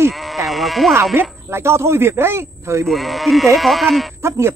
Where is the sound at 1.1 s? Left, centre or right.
Right.